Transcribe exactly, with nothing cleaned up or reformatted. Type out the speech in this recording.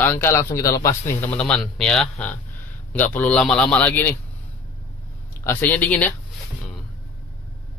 Angka langsung kita lepas nih teman-teman ya. Nah, nggak perlu lama-lama lagi nih. A C-nya dingin ya. Hmm.